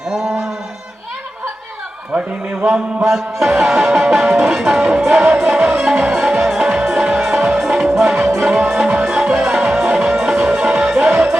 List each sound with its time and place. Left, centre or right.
0.1 s music: centre
2.1 s a man's voice: right
3.1 s music: centre